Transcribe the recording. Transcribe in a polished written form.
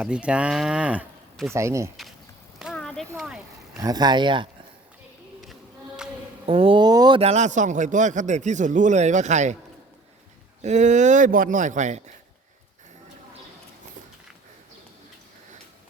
สดีจ้า ไปใส่นี่ มาหาเด็กหน่อย หาใครอ่ะ โอ้ ดาราซ่องข่อยตัวเขาเด็กที่สุดรู้เลยว่าใคร เอ้ย บอดหน่อยข่อย